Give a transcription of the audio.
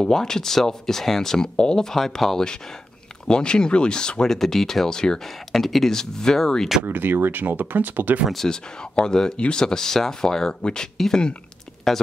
The watch itself is handsome, all of high polish. Longines really sweated the details here, and it is very true to the original. The principal differences are the use of a sapphire, which even as a